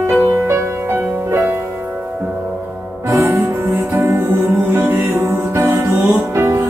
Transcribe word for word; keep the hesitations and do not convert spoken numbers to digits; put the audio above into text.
あれこれと思い出をたどった。